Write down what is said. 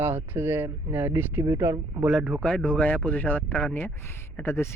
হচ্ছে যে ডিস্ট্রিবিউটর বলে ঢুকায় 25,000 টাকা নিয়ে এটাতে।